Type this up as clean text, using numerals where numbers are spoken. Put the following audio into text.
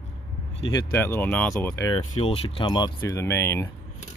If you hit that little nozzle with air, fuel should come up through the main.